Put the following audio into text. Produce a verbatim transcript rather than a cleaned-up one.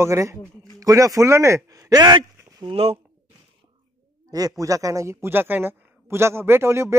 वगैरे कोण्या फुल ने ए नो ये पूजा काय ना, ये पूजा काय ना, पूजा का बेट ओली.